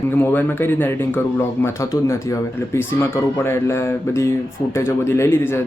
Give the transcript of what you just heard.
કેમ કે મોબાઈલમાં કઈ રીતના એડિટિંગ કરું, બ્લોગમાં થતું જ નથી હવે, એટલે પીસીમાં કરવું પડે. એટલે બધી ફૂટેજો બધી લઈ લીધી છે.